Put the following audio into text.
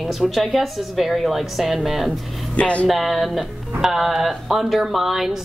Which I guess is very like Sandman, Yes. And then undermines.